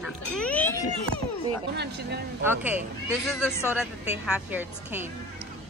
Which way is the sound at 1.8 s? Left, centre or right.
Right.